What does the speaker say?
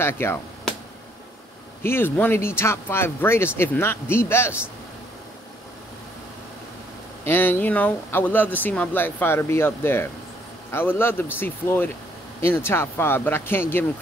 Pacquiao. He is one of the top 5 greatest, if not the best. And, you know, I would love to see my black fighter be up there. I would love to see Floyd in the top 5, but I can't give him